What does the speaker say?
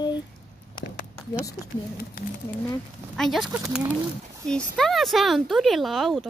Joskus myöhemmin. Mennään. Ai joskus myöhemmin. Siis tämä sää on todella outo.